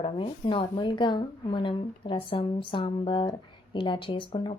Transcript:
నార్మల్గా మనం రసం, సాంబార్ ఇలా చేసుకున్నప్పుడు.